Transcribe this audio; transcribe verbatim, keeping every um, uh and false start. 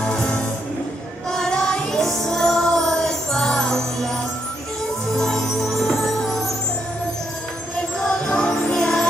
Paraíso de fábulas, de Colombia.